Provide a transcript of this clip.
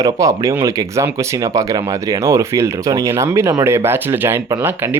அப்படியே உங்களுக்கு எக்ஸாம் கொஸ்டினை பார்க்குற மாதிரியான ஒரு ஃபீல் இருக்கும். ஸோ நீங்கள் நம்பி நம்மளுடைய பேட்சில் ஜாயின் பண்ணலாம். கண்டிப்பாக.